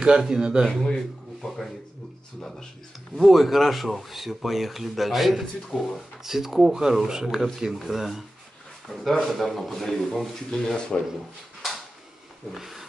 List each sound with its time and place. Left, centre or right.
0.0 s speech: centre
0.8 s speech: centre
3.2 s a man's voice: centre
12.5 s speech: centre